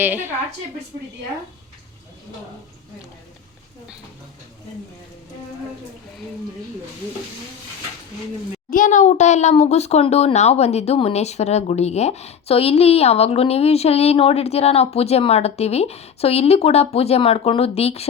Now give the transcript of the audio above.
ಆಚೆ ಬಿಡಿಸ್ಬಿಟ್ಟಿದ್ಯಾ? ಮಧ್ಯಾಹ್ನ ಊಟ ಎಲ್ಲ ಮುಗಿಸ್ಕೊಂಡು ನಾವು ಬಂದಿದ್ದು ಮುನೇಶ್ವರ ಗುಡಿಗೆ. ಸೊ ಇಲ್ಲಿ ಯಾವಾಗಲೂ ನೀವು ಯೂಶಲಿ ನೋಡಿರ್ತೀರ, ನಾವು ಪೂಜೆ ಮಾಡ್ತೀವಿ. ಸೊ ಇಲ್ಲಿ ಕೂಡ ಪೂಜೆ ಮಾಡಿಕೊಂಡು ದೀಕ್ಷಾ.